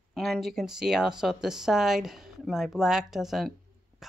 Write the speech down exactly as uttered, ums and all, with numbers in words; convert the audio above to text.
And you can see also at the side, my black doesn't